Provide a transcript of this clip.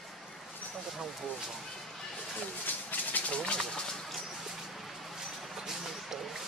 ក្នុងទៅហងហួរបងទៅ។